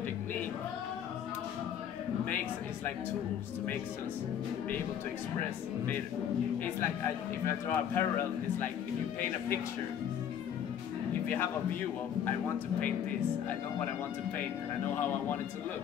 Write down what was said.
Technique makes it's like tools to make us be able to express better. It's like if I draw a parallel, it's like if you paint a picture, if you have a view of I want to paint this, I know what I want to paint and I know how I want it to look.